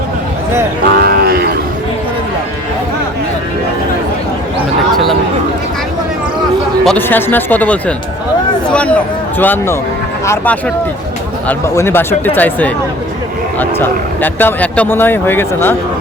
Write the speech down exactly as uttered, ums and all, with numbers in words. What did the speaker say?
আমরা দেখছিলাম। কত শেষ ম্যাচ কত বলছেন? চুয়ান্ন। চুয়ান্ন। আর বাষট্টি। আর বা- উনি বাষট্টি চাইছে। আচ্ছা, একটা একটা মনে হয় হয়ে গেছে না?